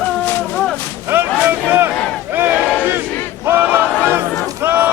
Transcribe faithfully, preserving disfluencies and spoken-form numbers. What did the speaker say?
Herkese eşit, parasız.